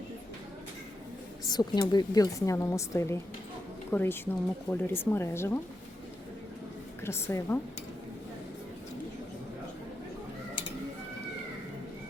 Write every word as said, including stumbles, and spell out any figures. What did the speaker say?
Сукня в білизняному стилі, в коричневому кольорі з мереживом. Красива.